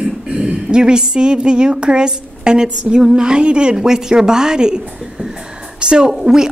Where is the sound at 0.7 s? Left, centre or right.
Centre.